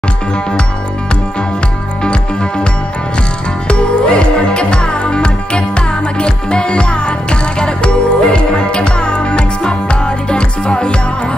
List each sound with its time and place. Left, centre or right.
3.6 s music: left